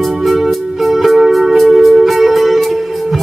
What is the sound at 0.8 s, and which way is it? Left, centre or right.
Music, centre.